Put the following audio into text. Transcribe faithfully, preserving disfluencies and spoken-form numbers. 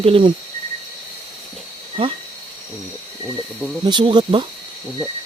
Pilimon? Ha? Wala, wala kadulot. May sugat ba? Wala.